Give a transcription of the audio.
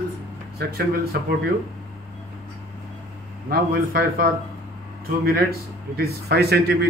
Suction will support you. Now we will fire for 2 minutes. It is 5 cm.